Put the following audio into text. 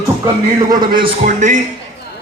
చుక్కలు నీళ్లు కూడా వేసుకోండి.